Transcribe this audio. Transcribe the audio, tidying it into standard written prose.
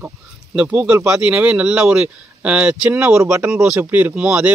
இந்த பூக்கள் பார்த்தீங்கன்னாவே நல்ல ஒரு சின்ன ஒரு பட்டன் ரோஸ் எப்படி இருக்குமோ அதே.